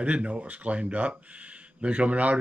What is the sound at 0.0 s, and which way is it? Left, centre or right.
Speech, right.